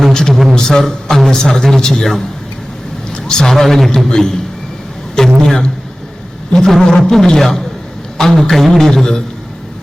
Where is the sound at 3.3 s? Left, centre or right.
Centre.